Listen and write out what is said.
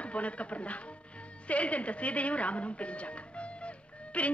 போனதுக்கு அப்புறம் தான் சேர்ந்த சீதையும் ராமனும் பிரிஞ்சாங்க.